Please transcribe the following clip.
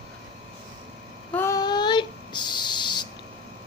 Hoy! Shh.